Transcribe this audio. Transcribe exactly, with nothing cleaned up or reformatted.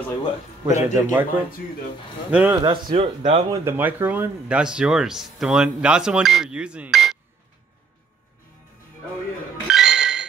Like what? But I Which one, the micro? did get mine too, though. Huh? No, no, that's your that one, the micro one. That's yours. The one that's the one you were using. Oh yeah.